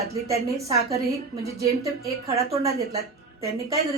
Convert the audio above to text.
घातली, त्यांनी साखरही म्हणजे जेमतेम एक खडा तोंडात घेतला, त्यांनी काहीच.